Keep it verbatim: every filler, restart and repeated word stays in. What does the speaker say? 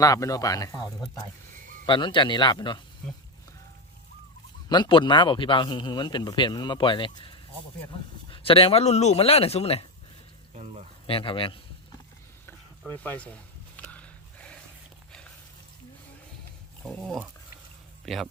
ลาบเป็นว่าป่าเนี่ย เปล่าเดี๋ยวคนตาย ป่านนจันทร์นี่ลาบเป็นว่า มันป่นมาบอกพี่บ่าวหึงหึงมันเป็นประเภทมันมาปล่อยเลย อ๋อประเภทมัน แสดงว่ารุ่นลูกมันแล้วเนี่ยซุ้มเนี่ย แม่นบ่ แม่นครับแม่น เอาไปไปใส่ โอ้พี่ครับ